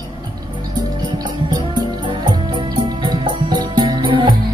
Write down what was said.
(no speech)